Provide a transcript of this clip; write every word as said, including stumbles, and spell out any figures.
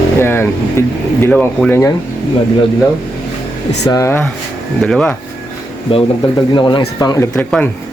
Yan, dilaw ang kulay niyan. Dilaw-dilaw. Isa, dalawa. Bago nagdagdag din ako ng isa pang electric fan.